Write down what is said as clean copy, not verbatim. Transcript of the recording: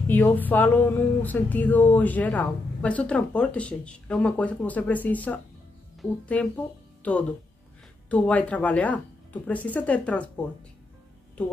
E eu falo no sentido geral. Mas o transporte, gente, é uma coisa que você precisa o tempo todo. Tu vai trabalhar, tu precisa ter transporte. Tu